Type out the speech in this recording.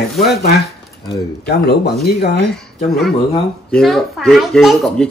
Đẹp quá ta. Ừ. Cho ông Lũ bận với coi, cho ông Lũ mượn không? Chia có cọng dây.